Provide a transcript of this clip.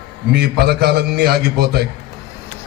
మీ పథకాలన్నీ ఆగిపోతాయి.